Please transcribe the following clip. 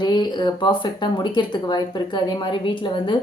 பர்ஃபெக்டாக முடிக்கிறதுக்கு வாய்ப்பு இருக்குது. அதே மாதிரி வீட்டில் வந்து.